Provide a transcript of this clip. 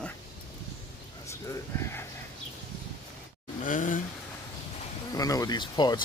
That's good. Man, I don't know what these parts.